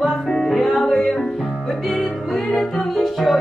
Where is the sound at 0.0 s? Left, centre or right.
Centre.